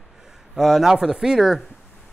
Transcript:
Now for the feeder.